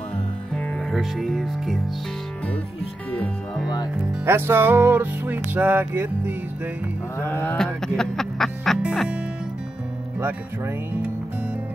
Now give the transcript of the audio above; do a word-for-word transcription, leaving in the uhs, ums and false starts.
And a Hershey's Kiss. Hershey's Kiss, I like it. That's all the sweets I get these days, I guess. Like a train.